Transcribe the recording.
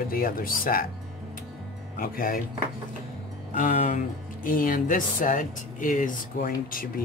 The other set. Okay. And this set is going to be